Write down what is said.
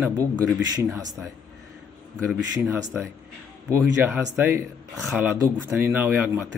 Бо грибишин ҳастай, грибишин ҳастай. Бо ҳиҷа ҳастай холодок гуфтани нав як.